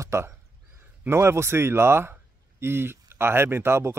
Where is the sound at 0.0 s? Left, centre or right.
Right.